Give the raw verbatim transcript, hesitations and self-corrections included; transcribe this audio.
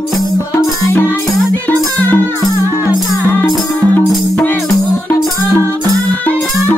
उनको माया यो दिलमा।